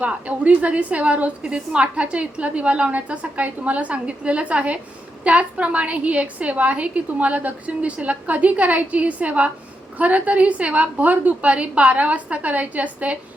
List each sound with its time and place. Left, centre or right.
0.0 s a woman's voice: right